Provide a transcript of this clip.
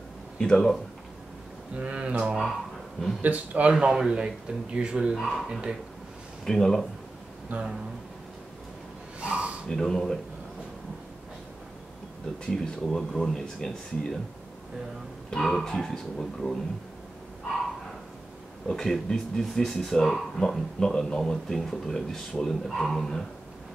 Eat a lot? No. Hmm? It's all normal, like the usual intake. Drink a lot? No. You don't know, right? The teeth is overgrown, as you can see. Yeah. The lower teeth is overgrown. Okay, this is not a normal thing for to have this swollen abdomen.